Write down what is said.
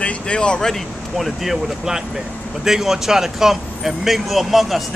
They already want to deal with a black man, but they going to try to come and mingle among us.